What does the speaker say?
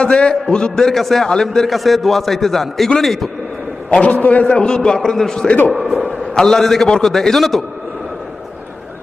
যে হুজুরদের কাছে, আলেমদের কাছে দোয়া চাইতে যান, এইগুলো নিয়েই তো। অসুস্থ হয়েছে, হুজুর দোয়া করেন যেন সুস্থ, এই তো আল্লাহ রিজিকে বরকত দেয়, এই জন্য তো।